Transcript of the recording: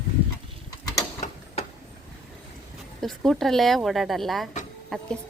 ಇವ್ರು ಸ್ಕೂಟ್ರಲ್ಲೇ ಓಡಾಡಲ್ಲ, ಅದಕ್ಕೆ.